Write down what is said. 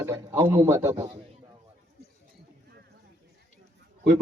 આવું હું માતા પૂછું. કોઈ.